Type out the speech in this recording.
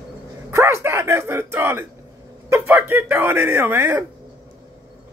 Crushed out next to the toilet. The fuck you doing in here, man?